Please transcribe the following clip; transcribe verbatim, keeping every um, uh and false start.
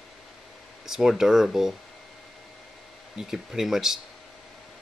It's more durable. You could pretty much